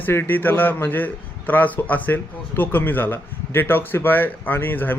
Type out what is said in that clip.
Acidity त्याला म्हणजे त्रास असेल तो कमी झाला. डेटॉक्सिफाय आणि.